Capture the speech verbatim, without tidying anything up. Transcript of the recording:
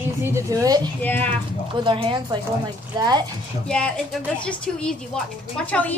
Easy to do it. Yeah. With our hands, like going like that. Yeah, it, that's just too easy. Watch. Watch how easy.